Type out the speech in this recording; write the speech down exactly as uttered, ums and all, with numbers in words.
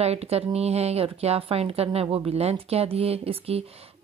Right करनी है और क्या फाइंड करना है, वो भी लेंथ क्या दी है इसकी।